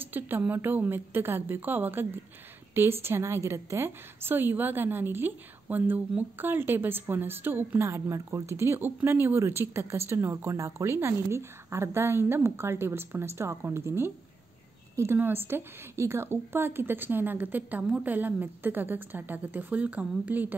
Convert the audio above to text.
Tomato ಮೆತ್ತಗಾಗಬೇಕು, ಆವಾಗ taste ಚೆನ್ನಾಗಿರುತ್ತೆ. So ಇವಾಗ ನಾನಿಲ್ಲಿ ಒಂದು 3/4 ಟೇಬಲ್ ಸ್ಪೂನಷ್ಟು ಉಪ್ಪನ್ನ ಆ್ಯಡ್ ಮಾಡ್ಕೊಳ್ತಿದ್ದೀನಿ. ಉಪ್ಪನ್ನ ನೀವು ರುಚಿಗೆ ತಕ್ಕಷ್ಟು ನೋಡ್ಕೊಂಡು ಹಾಕ್ಕೊಳ್ಳಿ. ನಾನಿಲ್ಲಿ ಅರ್ಧದಿಂದ 3/4 ಟೇಬಲ್ ಸ್ಪೂನಷ್ಟು ಹಾಕ್ಕೊಂಡಿದ್ದೀನಿ. ಇದನ್ನು ಅಷ್ಟೇ, ಈಗ ಉಪ್ಪು ಹಾಕಿದ ತಕ್ಷಣ ಏನಾಗುತ್ತೆ, ಟೊಮೊಟೊ ಎಲ್ಲ ಮೆತ್ತಗಾಗಕ್ಕೆ ಸ್ಟಾರ್ಟ್ ಆಗುತ್ತೆ. ಫುಲ್ ಕಂಪ್ಲೀಟಾಗಿ.